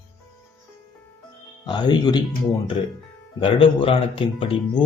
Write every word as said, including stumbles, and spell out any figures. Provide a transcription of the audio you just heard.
அறிகுறி மூன்று. கருட புராணத்தின்படி.